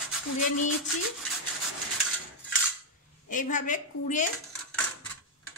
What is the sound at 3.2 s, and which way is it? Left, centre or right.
A woman's voice, left.